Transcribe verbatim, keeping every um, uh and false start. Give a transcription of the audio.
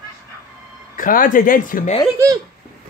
Cards Against Humanity?